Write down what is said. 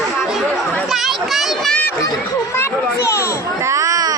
Cycle না ঘুমাচ্ছে। তাই।